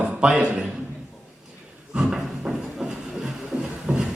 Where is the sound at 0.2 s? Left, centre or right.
Centre.